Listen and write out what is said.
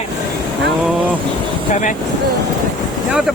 อ๋อ ใช่ไหม เอาแต่